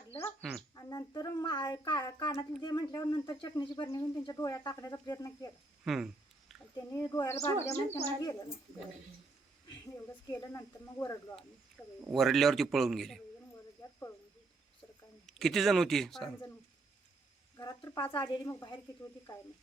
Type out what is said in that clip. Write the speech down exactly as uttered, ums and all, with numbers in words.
काढलं हं. आणि नंतर मा- का कानातले जे म्हटल्यावर नंतर चटणीची बरणी घेऊन त्यांच्या डोळ्यात टाकण्याचा प्रयत्न केला. हं. पण त्यांनी डोळ्याला बांधल्यामुळे त्यांना गेलं नाही. एवढंच केलं. नंतर मग ओरडलो आम्ही सगळे. वरडल्यावरती पळून गेले. सगळेजण ओरडल्यावर पळून गेले, दुसरं काय नाही. किती जण होती? पाच जण होती घरात, तर पाच आलेली, मग बाहेर किती होती काय नाही.